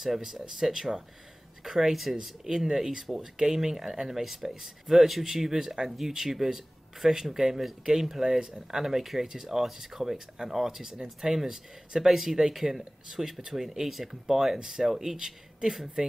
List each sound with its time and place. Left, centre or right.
0.0 s speech: centre